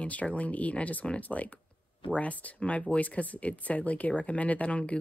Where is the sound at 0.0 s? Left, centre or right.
Left.